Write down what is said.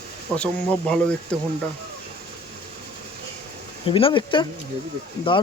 অসম্ভব ভালো দেখতে ফোনটা, হেভি না দেখতে? দারুণ।